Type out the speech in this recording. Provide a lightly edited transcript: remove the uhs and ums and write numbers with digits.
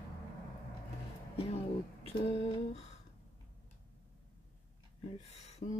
Et en hauteur, elles font.